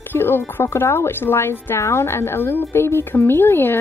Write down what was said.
Cute little crocodile which lies down, and a little baby chameleon.